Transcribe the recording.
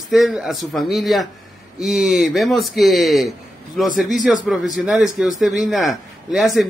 Usted, a su familia, y vemos que los servicios profesionales que usted brinda le hacen.